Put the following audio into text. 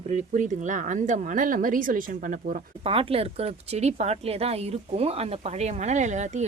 புரியுதுங்களா? அந்த மணல் நம்ம ரீசொல்யூஷன் பண்ண போகிறோம். பாட்டில் இருக்கிற செடி பாட்டிலே தான் இருக்கும். அந்த பழைய மணல் எல்லாத்தையும்.